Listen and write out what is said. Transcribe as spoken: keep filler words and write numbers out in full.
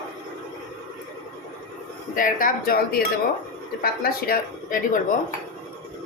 দেড় কাপ জল দিয়ে দেবো, পাতলা শিরা রেডি করব।